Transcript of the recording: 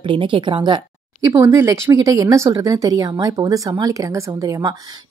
அப்படின்னு கேட்குறாங்க. இப்போ வந்து லக்ஷ்மி கிட்ட என்ன சொல்றதுன்னு தெரியாம இப்போ வந்து சமாளிக்கிறாங்க சௌந்தர்யம்மா.